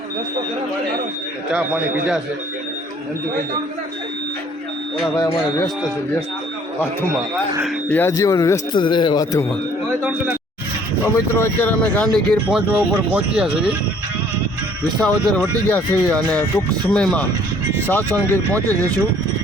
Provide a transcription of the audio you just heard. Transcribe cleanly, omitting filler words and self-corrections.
ચા પાણી પીધા છે એમ તો કહીએ. ઓલા ભાઈ અમારે વ્યસ્ત છે, વ્યસ્ત વાતોમાં. એ આજીવન વ્યસ્ત જ રહે વાતોમાં. તો મિત્રો, અત્યારે અમે ગાંધીગીર પહોંચવા ઉપર પહોંચ્યા છીએ. વિસાવદર વટી ગયા છીએ અને ટૂંક સમયમાં સાસણગીર પહોંચી જઈશું.